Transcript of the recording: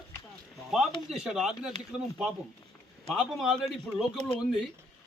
పాపం చేశాడు. ఆజ్ఞాతిక్రమం పాపం. పాపం ఆల్రెడీ ఇప్పుడు లోకంలో ఉంది.